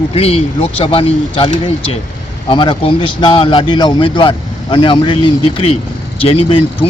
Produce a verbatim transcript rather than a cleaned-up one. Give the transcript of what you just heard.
ચૂંટણી લોકસભાની ચાલી રહી છે. અમારા કોંગ્રેસના લાડીલા ઉમેદવાર અને અમરેલીની દીકરી જેનીબેન.